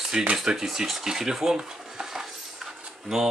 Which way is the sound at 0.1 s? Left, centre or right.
Centre.